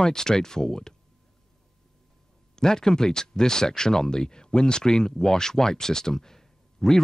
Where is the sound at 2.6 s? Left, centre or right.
Centre.